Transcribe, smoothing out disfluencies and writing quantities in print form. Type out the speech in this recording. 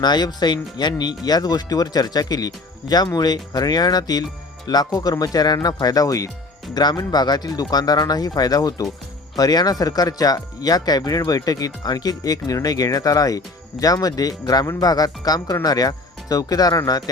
नायब सैनी यांनी याच गोष्टीवर चर्चा केली, ज्यामुळे हरियाणातील लाखो कर्मचाऱ्यांना फायदा होईल. ग्रामीण भागातील दुकानदारांनाही फायदा होतो. हरियाणा सरकारच्या या कॅबिनेट बैठकीत आणखी एक निर्णय घेण्यात आला आहे, ज्यामध्ये ग्रामीण भागात काम करणाऱ्या चौकीदारांना.